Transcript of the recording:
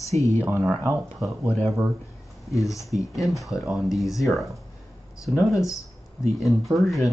See on our output whatever is the input on D0. So notice the inversion.